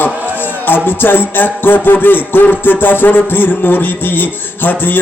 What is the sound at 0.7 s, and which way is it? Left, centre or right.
Music, left.